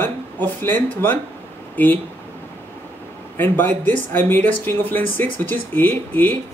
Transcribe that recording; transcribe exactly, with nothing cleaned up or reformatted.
Of length one, A. And by this I made a string of length six, which is A, A.